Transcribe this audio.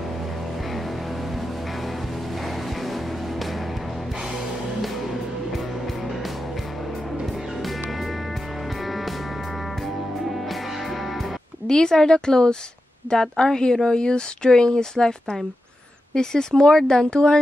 These are the clothes that our hero used during his lifetime. This is more than 200.